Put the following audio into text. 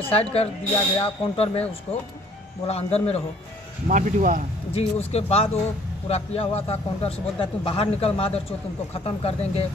Side कर दिया गया काउंटर में, उसको बोला अंदर में रहो। मारपीट हुआ जी। उसके बाद वो पूरा पिया हुआ था, काउंटर से बोलता है तुम बाहर निकल मादरचोद, तुमको ख़त्म कर देंगे।